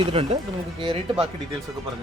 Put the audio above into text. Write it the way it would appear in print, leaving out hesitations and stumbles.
ചെയ്തിട്ടുണ്ട്. അപ്പോൾ നമുക്ക് കയറിയിട്ട് ബാക്കി ഡീറ്റെയിൽസ് ഒക്കെ പറഞ്ഞു.